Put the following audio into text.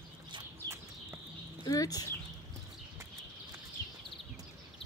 3.